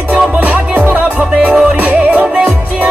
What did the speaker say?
چوں بلا کے تراں فتح گوریے۔ بندے اچیاں۔